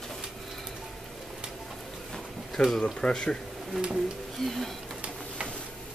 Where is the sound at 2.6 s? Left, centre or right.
Centre.